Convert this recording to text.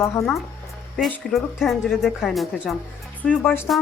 Lahana 5 kiloluk tencerede kaynatacağım. Suyu baştan